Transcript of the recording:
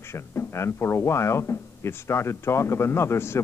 And for a while, it started talk of another civil